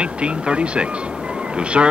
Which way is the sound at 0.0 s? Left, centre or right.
Right.